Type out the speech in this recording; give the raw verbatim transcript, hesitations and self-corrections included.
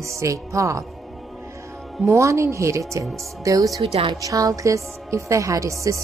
Straight path. More on inheritance. Those who died childless, if they had a sister.